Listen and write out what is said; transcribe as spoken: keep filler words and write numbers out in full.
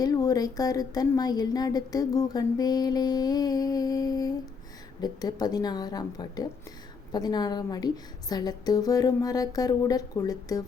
உரை கருத்தன் மயில் நடத்து குகன் வேலே. அடுத்து பதினாறாம் பாட்டு, பதினாறாம் அடி. சலத்து வரும் அரக்கர் உடற்கொழுத்து.